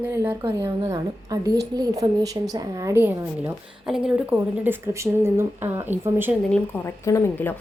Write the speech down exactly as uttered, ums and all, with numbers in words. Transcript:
അങ്ങനെ എല്ലാവർക്കും അറിയാവുന്നതാണ്. Additional informations add ചെയ്യണമെങ്കിലോ അല്ലെങ്കിൽ ഒരു കോഡിന്റെ ഡിസ്ക്രിപ്ഷനിൽ നിന്നും ഇൻഫർമേഷൻ എന്തെങ്കിലും കുറയ്ക്കണമെങ്കിലോ.